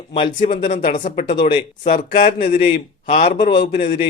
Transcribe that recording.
മത്സ്യബന്ധനം തടസ്സപ്പെട്ടതോടെ സർക്കാരിനെതിരെയും ഹാർബർ വകുപ്പിനെതിരെയും.